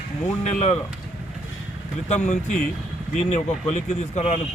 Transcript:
3 నెలల క్రితం నుంచి దీన్ని ఒక కొలిక్కి తీసుకురావడానికి.